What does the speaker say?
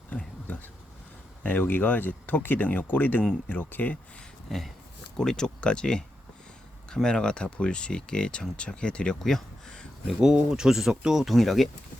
네, 여기가 이제 토끼등, 요 꼬리등 이렇게 꼬리 쪽까지 카메라가 다 보일 수 있게 장착해 드렸고요. 그리고 조수석도 동일하게.